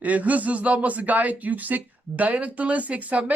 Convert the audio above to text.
Hız hızlanması gayet yüksek. Dayanıklılığı 85.